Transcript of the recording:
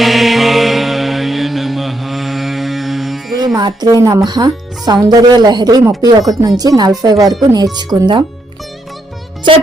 శ్రీ మాత్రే నమః. సౌందర్య లహరి 31 నుంచి 40 వరకు నేర్చుకుందాం.